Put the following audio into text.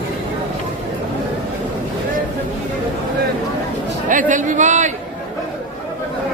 এই সেলফি ভাই।